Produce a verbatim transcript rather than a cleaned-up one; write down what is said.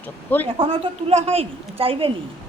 এখনও তো তোলা হয়নি, চাইবে নি।